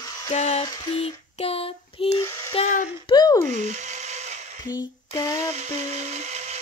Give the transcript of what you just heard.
Pika, pika, peekaboo. Peekaboo.